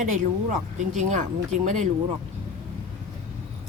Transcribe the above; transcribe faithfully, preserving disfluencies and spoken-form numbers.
ไม่ได้รู้หรอก จริง ๆ อ่ะ จริงๆไม่ได้รู้หรอก